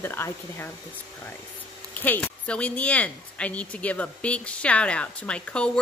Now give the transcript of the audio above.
That I could have this prize. Okay, so in the end, I need to give a big shout out to my coworkers.